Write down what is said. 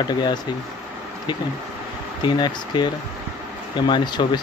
Cut गया ऐसे ही, ठीक है। 3x square ये -24।